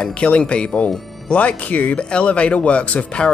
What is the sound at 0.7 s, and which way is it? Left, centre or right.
Speech, left.